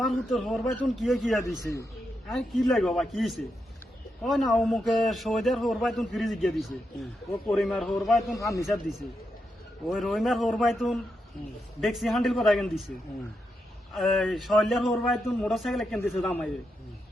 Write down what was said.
আমার হুতর হর ভাই তুন কিয়ে কিয়া দিছে, আর কি লাগে বাবা কি হইছে? কয় না অমুকে সৌদের হর ভাই তুন ফ্রিজ গিয়ে দিছে, ও করিমার হর ভাই তুন ফার্নিচার দিছে, ওই রহিমার হর ভাই তুন ডেক্সি হ্যান্ডেল কথা কেন দিছে, শৈলের হর ভাই তুন মোটর সাইকেল কেন দিছে জামাই।